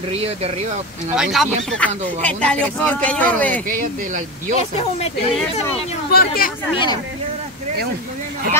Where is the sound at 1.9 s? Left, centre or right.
Right.